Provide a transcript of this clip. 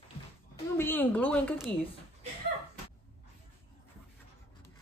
You be eating glue and cookies.